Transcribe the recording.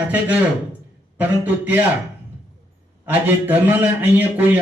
સાથે ગયો, પરંતુ ત્યાં આજે તમને અહીંયા કોઈ.